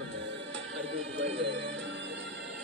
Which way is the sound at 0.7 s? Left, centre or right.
Right.